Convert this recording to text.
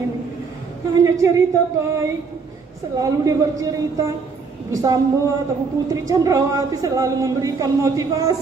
Hanya cerita baik, selalu dia bercerita. Bu Sambo atau Bu Putri Candrawathi selalu memberikan motivasi.